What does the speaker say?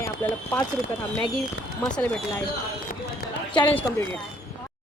आपल्याला 5 रुपयात हा मॅगी मसाला भेटला आहे. Challenge completed.